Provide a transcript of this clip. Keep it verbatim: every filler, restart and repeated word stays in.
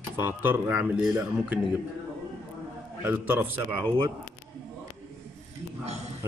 فهضطر اعمل إيه؟ لا ممكن نجيبها. ادي الطرف سبعة اهوت.